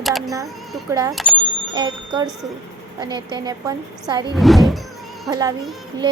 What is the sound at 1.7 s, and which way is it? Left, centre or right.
A woman's voice, centre.